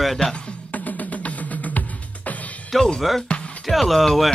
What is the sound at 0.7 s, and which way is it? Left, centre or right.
Music, left.